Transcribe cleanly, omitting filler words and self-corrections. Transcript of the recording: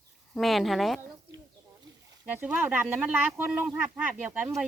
แม่นฮะแหละ อย่าสิว่าดำนะมันหลายคนลงภาพเดียวกันบ่